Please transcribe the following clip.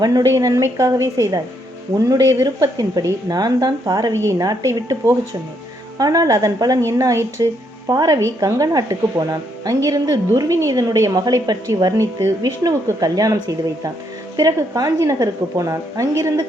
அவனுடைய நன்மைக்காகவே செய்தாய். உன்னுடைய விருப்பத்தின்படி நான் தான் பாரவியை நாட்டை விட்டு போகச் சொன்னேன். ஆனால் அதன் பலன் என்ன ஆயிற்று? பாரவி கங்க நாட்டுக்கு போனான். அங்கிருந்து துர்விநீதனுடைய மகளை பற்றி வர்ணித்து விஷ்ணுவுக்கு கல்யாணம் செய்து வைத்தான். பிறகு காஞ்சி நகருக்கு போனான். அங்கிருந்து